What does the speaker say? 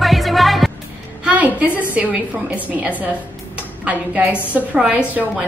Hi, this is Siri from It's Me SF. Are you guys surprised or